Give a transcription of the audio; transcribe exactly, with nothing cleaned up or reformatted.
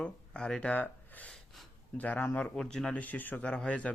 আর এটা যারা আমার অরিজিনালি শিষ্য যারা হয়ে যাবে।